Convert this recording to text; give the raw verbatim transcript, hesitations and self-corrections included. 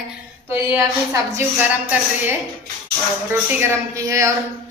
तो ये अभी सब्जी गरम कर रही है और रोटी गरम की है और।